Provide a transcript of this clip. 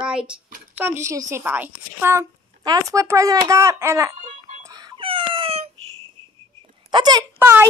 Right. So I'm just gonna say bye. Well, that's what present I got, and that's it. Bye.